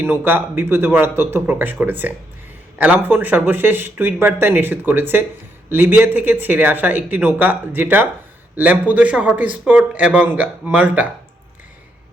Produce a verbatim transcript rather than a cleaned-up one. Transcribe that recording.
নৌকা বিপদে পড়ার তথ্য প্রকাশ করেছে। অ্যালার্ম ফোন সর্বশেষ টুইট বার্তায় নিশ্চিত করেছে, লিবিয়া থেকে ছেড়ে আসা একটি নৌকা, যেটা ল্যাম্পেদুসা হটস্পট এবং মাল্টা।